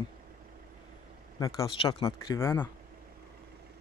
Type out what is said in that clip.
Neka su čak natkrivena.